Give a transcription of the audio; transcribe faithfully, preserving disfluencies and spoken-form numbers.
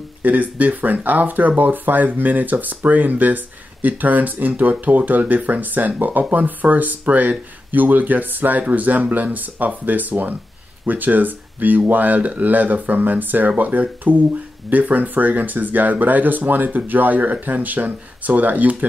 It is different. After about five minutes of spraying this, it turns into a total different scent. But upon first sprayed, you will get slight resemblance of this one, which is the Wild Leather from Mancera. But there are two different fragrances, guys. But I just wanted to draw your attention so that you can